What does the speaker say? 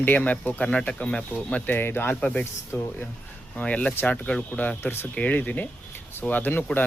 India map, Karnataka map ಮತ್ತು ಇದು ಆಲ್ಫಾಬೆಟ್ಸ್ದು ಎಲ್ಲ ಚಾರ್ಟ್ಗಳು ಕೂಡ ತರ್ಸೋಕ್ಕೆ ಹೇಳಿದ್ದೀನಿ. ಸೊ ಅದನ್ನು ಕೂಡ.